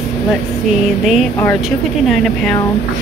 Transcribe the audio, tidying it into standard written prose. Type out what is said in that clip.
Let's see, they are $2.59 a pound.